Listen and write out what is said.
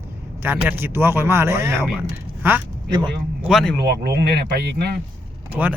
จานแอดขี้ตั๋วข่อยมาแล้วบัด ฮะ นี่บ่ เดี๋ยว ขวานี่ หลวกลงเนี่ย ไปอีกนะ ขวา